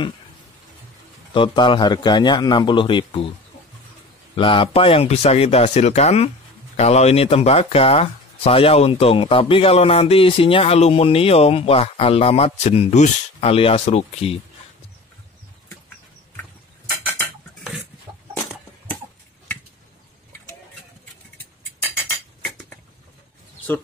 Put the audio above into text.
Total harganya 60.000. Lah, apa yang bisa kita hasilkan? Kalau ini tembaga, saya untung. Tapi kalau nanti isinya aluminium, wah, alamat jendus alias rugi.